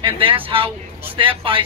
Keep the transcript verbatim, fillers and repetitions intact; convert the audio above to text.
And that's how step by